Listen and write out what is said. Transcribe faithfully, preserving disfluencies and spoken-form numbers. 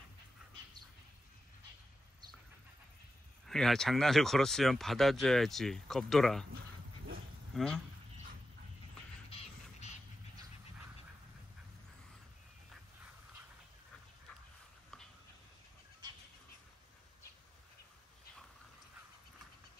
야, 장난을 걸었으면 받아줘야지, 검돌아. 어?